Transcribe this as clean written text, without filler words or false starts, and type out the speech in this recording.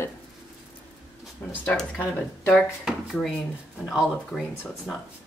I'm going to start with kind of a dark green, an olive green, so it's not